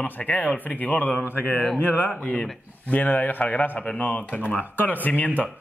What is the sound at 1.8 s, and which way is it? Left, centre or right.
A man's voice, left.